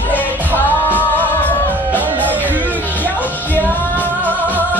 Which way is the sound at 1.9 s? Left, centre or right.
Right.